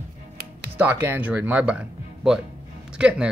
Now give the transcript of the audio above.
Stock Android, my bad. But it's getting there.